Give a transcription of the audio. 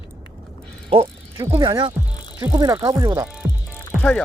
어? 쭈꾸미 아니야? 쭈꾸미랑 갑오징어다. 차이야.